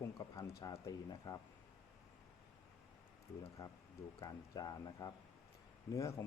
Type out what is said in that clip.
คงกระพันชาตรีนะครับ ดูนะครับ ดูการจานนะครับ เนื้อของ